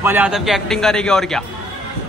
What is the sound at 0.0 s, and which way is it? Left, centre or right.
A man's voice, centre.